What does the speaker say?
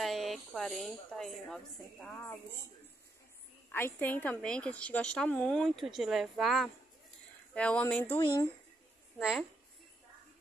É 49 centavos. Aí tem também que a gente gosta muito de levar, é o amendoim, né?